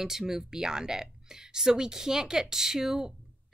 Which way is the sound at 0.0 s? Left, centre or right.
Centre.